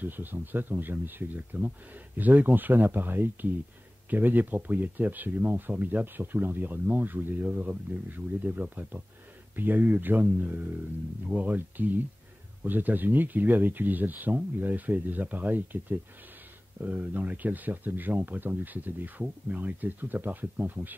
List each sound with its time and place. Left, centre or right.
0.0 s speech: right